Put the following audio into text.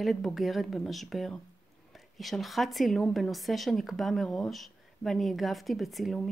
בוגרת במשבר. היא שלחה צילום בנושא שנקבע מראש, ואני הגבתי בצילום.